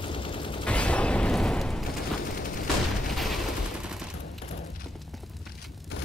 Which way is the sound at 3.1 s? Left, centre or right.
Centre.